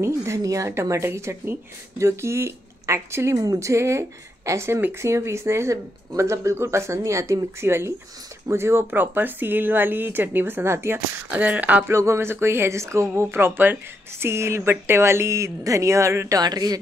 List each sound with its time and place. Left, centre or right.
0.0 s speech: right
11.2 s speech: right
11.9 s speech: right
16.3 s speech: right